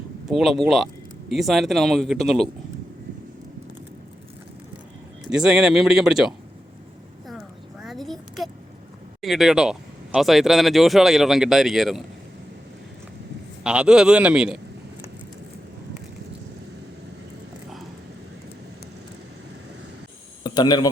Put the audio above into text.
പൂള പൂള ഈ സാധനത്തിന് നമുക്ക് കിട്ടുന്നുള്ളൂ. ജിസ എങ്ങനെയാ മീൻ പിടിക്കാൻ പഠിച്ചോ? ഒരുമാതിരിയൊക്കെ. കിട്ടും കേട്ടോ. അവസാനം ഇത്ര തന്നെ ജോഷുവയുടെ കയ്യിലൊരെണ്ണം കിട്ടാതിരിക്കുകയായിരുന്നു. അതും അത് തന്നെ മീൻ. തണ്ണീർ.